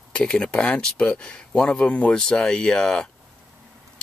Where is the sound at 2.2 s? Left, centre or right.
Centre.